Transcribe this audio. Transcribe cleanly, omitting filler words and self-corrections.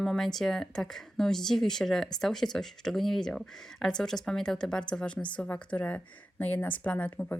Momencie tak no, zdziwił się, że stało się coś, czego nie wiedział, ale cały czas pamiętał te bardzo ważne słowa, które no, jedna z planet mu powiedziała.